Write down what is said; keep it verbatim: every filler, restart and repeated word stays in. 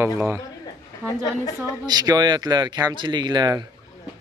Alloh. Tan joningiz sog' bo'lsin. Shikoyatlar, kamchiliklar.